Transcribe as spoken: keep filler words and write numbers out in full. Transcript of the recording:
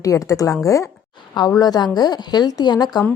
எடுத்துக்கலாங்க. அவ்வளோதாங்க, ஹெல்த்தியான கம்பு.